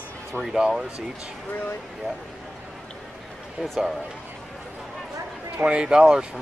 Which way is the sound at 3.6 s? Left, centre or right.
Centre.